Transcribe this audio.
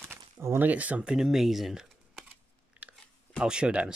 I want to get something amazing. I'll show that in a